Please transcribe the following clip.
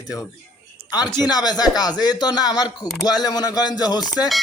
হবে। আর কিনা বেচা কাজ এ তো না, আমার গোয়ালে মনে করেন যে হচ্ছে।